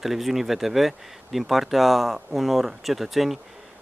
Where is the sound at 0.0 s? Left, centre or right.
Centre.